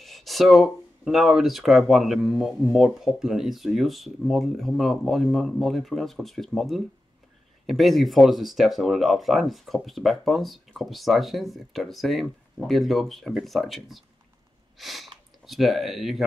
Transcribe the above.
So now I will describe one of the more popular and easy to use modeling programs called SwissModel. It basically follows the steps I already outlined. It copies the backbones, it copies side chains if they're the same, build loops, and build side chains. So you can